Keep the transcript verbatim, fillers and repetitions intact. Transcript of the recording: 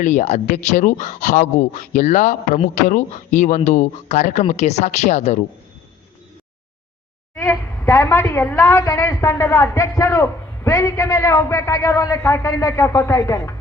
ಮಂಡಳಿಯ ಅಧ್ಯಕ್ಷರು ಹಾಗೂ ಎಲ್ಲ ಪ್ರಮುಖರು ಈ ಒಂದು ಕಾರ್ಯಕ್ರಮಕ್ಕೆ ಸಾಕ್ಷಿಯಾದರು. ದಯಮಾಡಿ ಎಲ್ಲಾ ಗಣೇಶ್ ತಂಡದ ಅಧ್ಯಕ್ಷರು ವೇದಿಕೆ ಮೇಲೆ ಹೋಗ್ಬೇಕಾಗಿರೋ ಕಳಕಳಿಯಿಂದ ಕೇಳ್ಕೊತಾ ಇದ್ದೇನೆ.